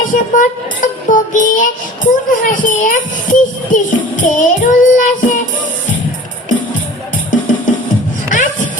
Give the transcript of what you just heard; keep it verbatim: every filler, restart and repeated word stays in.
মন বগিয়ে কোন হাসি এক সৃষ্টি সুখের উল্লাসে। আজ।